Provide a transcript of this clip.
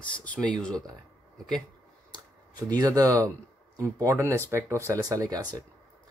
उसमें use होता है। Okay, so these are the important aspect of salicylic acid.